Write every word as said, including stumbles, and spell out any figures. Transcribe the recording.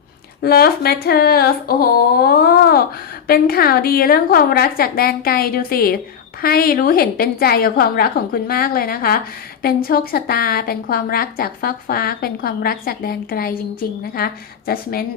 Love Matters โอ้โห เป็นข่าวดีเรื่องความรักจากแดนไกลดูสิไพ่รู้เห็นเป็นใจกับความรักของคุณมากเลยนะคะ เป็นโชคชะตา เป็นความรักจากฟากฟ้า เป็นความรักจากแดนไกลจริง ๆ นะคะ Judgment.